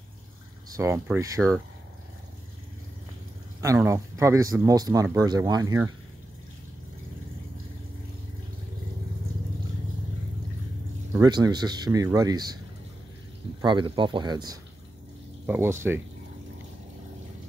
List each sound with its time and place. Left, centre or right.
0.7 s speech: centre
3.6 s speech: centre
11.1 s speech: centre
13.6 s speech: right